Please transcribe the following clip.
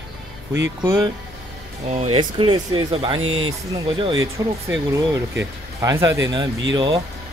V쿨 S클래스에서 많이 쓰는 거죠. 예, 초록색으로 이렇게 반사되는 미러.